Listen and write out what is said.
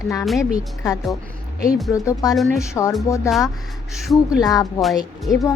নামে বিখ্যাত। এই ব্রত পালনে সর্বদা সুখ লাভ হয় এবং।